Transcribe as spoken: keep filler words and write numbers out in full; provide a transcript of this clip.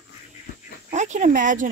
I can imagine.